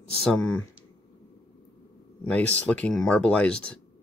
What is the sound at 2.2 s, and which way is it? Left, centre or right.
Speech, centre.